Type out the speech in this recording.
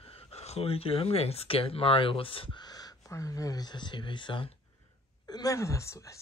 Oh, I'm getting scared. Mario, maybe the TV's on. Maybe that's.